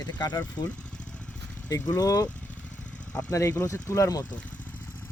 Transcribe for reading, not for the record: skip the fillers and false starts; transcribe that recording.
এটা কাটার ফুল। এগুলো আপনার, এগুলো হচ্ছে তুলার মতো।